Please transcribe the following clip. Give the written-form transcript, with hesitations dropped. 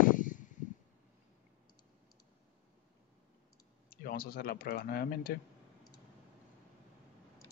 Y vamos a hacer la prueba nuevamente.